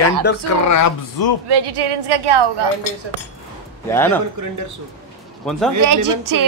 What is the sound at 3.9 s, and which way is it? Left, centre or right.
Speech, centre.